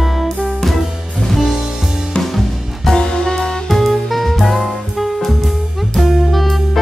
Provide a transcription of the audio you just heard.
(no speech)